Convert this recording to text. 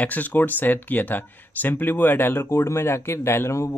Access code set किया था, simply वो डायलर कोड में जाके डायलर में वो